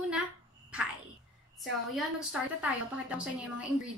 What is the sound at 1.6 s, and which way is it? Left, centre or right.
Speech, centre.